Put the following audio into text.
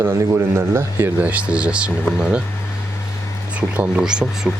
Nigolinlerle yer değiştireceğiz şimdi bunları. Sultan dursun. Sultan.